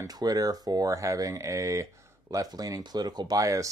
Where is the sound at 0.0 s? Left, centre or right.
Right.